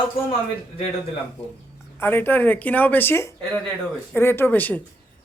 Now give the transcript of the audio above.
কম, আমি রেটও দিলাম কম। আর এটা কিনাও বেশি, এটা রেটও বেশি। রেটও বেশি।